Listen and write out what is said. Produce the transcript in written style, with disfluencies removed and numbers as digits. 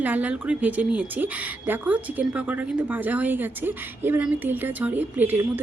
লাল লাল করে ভেজে নিয়েছি। দেখো চিকেন পকোড়া কিন্তু ভাজা হয়ে গেছে। এবার আমি তেলটা ঝরিয়ে প্লেটের মধ্যে।